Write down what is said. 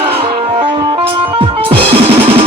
(no speech)